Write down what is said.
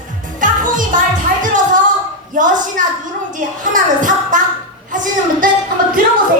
까꿍이 말 잘 들어서 엿이나 누룽지 하나는 샀다 하시는 분들 한번 들어보세요.